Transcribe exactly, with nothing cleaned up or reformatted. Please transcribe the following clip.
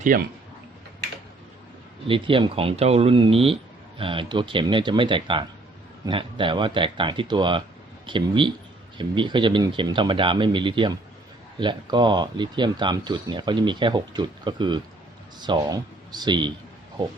เทียม ลิเธียมของเจ้ารุ่นนี้ตัวเข็มเนี่ยจะไม่แตกต่าง นะฮะแต่ว่าแตกต่างที่ตัวเข็มวิ เข็มวิเขาจะเป็นเข็มธรรมดาไม่มีลิเธียม และก็ลิเธียมตามจุดเนี่ยเขาจะมีแค่ หก จุดก็คือ สอง สี่ หก